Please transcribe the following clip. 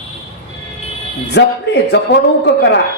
जपणे, जपणूक करा.